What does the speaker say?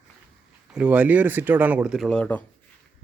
ഒരു വലിയൊരു സിറ്റൗട്ടാണ് കൊടുത്തിട്ടുള്ളത് കേട്ടോ.